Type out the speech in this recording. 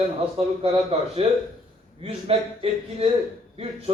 Hastalıklara karşı yüzmek etkili bir